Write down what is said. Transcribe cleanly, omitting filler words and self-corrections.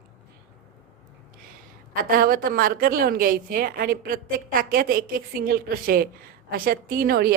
आता हवं तर मार्कर लावून घ्यायचे आणि प्रत्येक टाक्यात एक एक सिंगल क्रोशे अशा 3 ओळी.